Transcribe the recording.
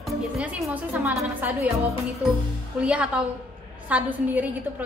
Biasanya sih mostly sama anak-anak Sadu ya, walaupun itu kuliah atau Sadu sendiri gitu.